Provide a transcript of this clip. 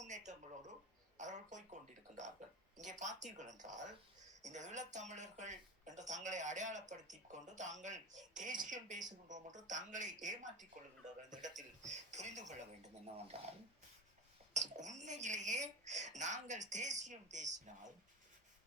முன்னேற்றங்களோடு அவர்கள் போய்கொண்டிருக்கின்றார்கள். இங்கே பார்த்தீர்கள் என்றால் இந்த ஈழத்தமிழர்கள் என்று தங்களை அடையாளப்படுத்திக் கொண்டு தாங்கள் தேசியம் பேசுகின்றோம் என்று தங்களை ஏமாற்றிக் கொள்கின்றவர்கள் இந்த இடத்தில் புரிந்து கொள்ள வேண்டும் என்னவென்றால், உண்மையிலேயே நாங்கள் தேசியம் பேசினால்